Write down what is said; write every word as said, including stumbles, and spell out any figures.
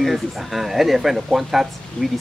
Ɛna yɛfrɛ no contact weed.